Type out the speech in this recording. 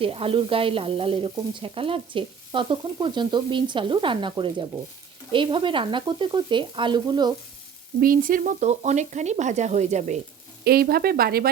আলুর গায়ে লাল লাল এরকম ছ্যাঁকা লাগছে ততক্ষণ পর্যন্ত বিনস আলু রান্না করে যাব। এইভাবে রান্না করতে করতে আলুগুলো বিনসের মতো অনেকখানি ভাজা হয়ে যাবে। এইভাবে বারে বারে।